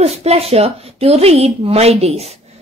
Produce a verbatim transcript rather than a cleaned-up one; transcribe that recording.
His pleasure to read my days.